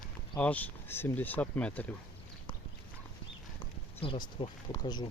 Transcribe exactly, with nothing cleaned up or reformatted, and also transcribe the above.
Аж сімдесят метрів. Зараз трохи покажу.